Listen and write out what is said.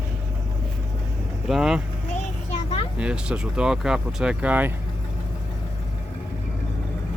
Dobra. Jeszcze rzut oka, poczekaj.